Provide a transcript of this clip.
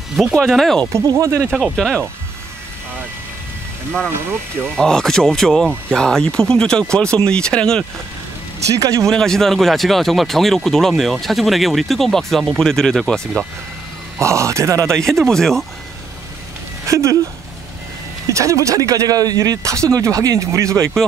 못 구하잖아요. 부품 호환되는 차가 없잖아요. 아, 웬만한 건 없죠. 아, 그쵸, 없죠. 야, 이 부품조차 구할 수 없는 이 차량을 지금까지 운행하신다는 것 자체가 정말 경이롭고 놀랍네요. 차주분에게 우리 뜨거운 박수 한번 보내드려야 될 것 같습니다. 아, 대단하다. 이 핸들 보세요. 핸들. 이 차주분 차니까 제가 이 탑승을 좀 하긴 좀 무리수가 있고요.